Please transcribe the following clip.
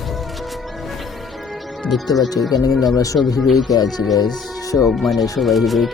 দেখতে পাচ্ছ এখানে কিন্তু আমরা সব হিরোইকে আছি গাইস, সব মানে সবাই হিরোইক।